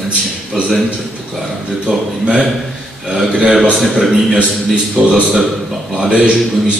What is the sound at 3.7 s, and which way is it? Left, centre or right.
Speech, centre.